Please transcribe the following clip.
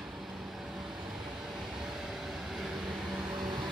(no speech)